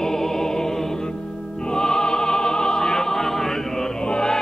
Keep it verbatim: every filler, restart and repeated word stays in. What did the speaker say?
Siempre reinará.